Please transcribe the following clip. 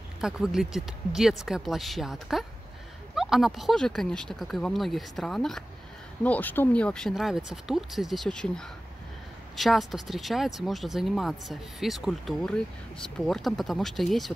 Так выглядит детская площадка. Ну, она похожа, конечно, как и во многих странах. Но что мне вообще нравится в Турции, здесь очень часто встречается, можно заниматься физкультурой, спортом, потому что есть вот